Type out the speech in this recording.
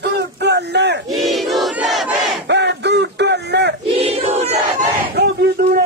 သူအတွက်လဲ ပြည်သူအတွက်ပဲ ဘယ်သူအတွက်လဲ ပြည်သူအတွက်ပဲ တို့ပြည်သူ။